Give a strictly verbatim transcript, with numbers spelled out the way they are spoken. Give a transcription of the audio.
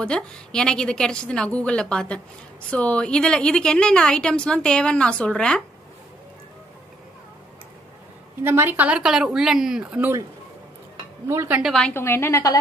எனக்கு இது கிடைச்சது, நான் கூகுளில் பார்த்தேன். ஸோ இதில் இதுக்கு என்னென்ன ஐட்டம்ஸ்லாம் தேவைன்னு நான் சொல்கிறேன். இந்த மாதிரி கலர் கலர் உள்ள நூல் நூல் கண்டு வாங்கிக்கோங்க. என்னென்ன கலர்.